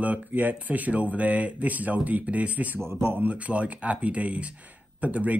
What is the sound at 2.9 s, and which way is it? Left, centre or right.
Speech, right.